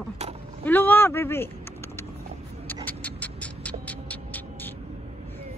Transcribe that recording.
일로 와, baby.